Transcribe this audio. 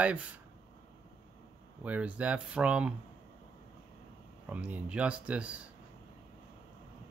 Where is that from? From the Injustice.